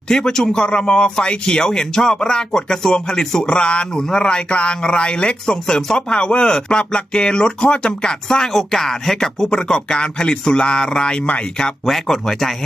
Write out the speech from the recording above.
ที่ประชุมครม.ไฟเขียวเห็นชอบร่างกฎกระทรวงผลิตสุราหนุนรายกลางรายเล็กส่งเสริมซอฟต์พาวเวอร์ปรับหลักเกณฑ์ลดข้อจำกัดสร้างโอกาสให้กับผู้ประกอบการผลิตสุรารายใหม่ครับ แวะกดหัวใจให้